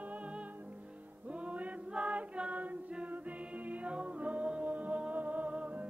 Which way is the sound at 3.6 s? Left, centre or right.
Right.